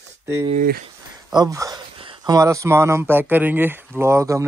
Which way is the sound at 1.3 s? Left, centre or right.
Centre.